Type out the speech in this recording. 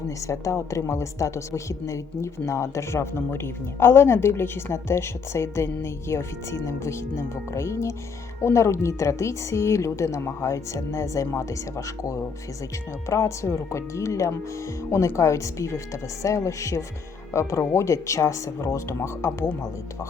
Свята отримали статус вихідних днів на державному рівні. Але не дивлячись на те, що цей день не є офіційним вихідним в Україні, у народній традиції люди намагаються не займатися важкою фізичною працею, рукоділлям, уникають співів та веселощів, проводять час в роздумах або молитвах.